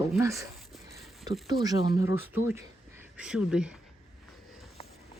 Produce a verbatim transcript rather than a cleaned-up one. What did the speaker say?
У нас тут теж вони ростуть всюди.